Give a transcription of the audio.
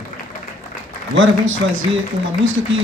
Agora vamos fazer uma música que